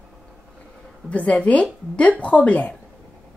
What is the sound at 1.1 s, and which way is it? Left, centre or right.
Speech, left.